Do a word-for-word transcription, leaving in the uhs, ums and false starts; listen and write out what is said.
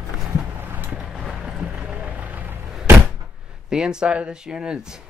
The inside of this unit, it's